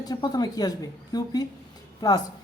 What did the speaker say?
প্রথমে কি আসবে? QP plus.